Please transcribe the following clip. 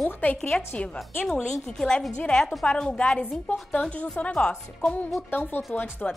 Curta e criativa. E no link que leve direto para lugares importantes do seu negócio, como um botão flutuante do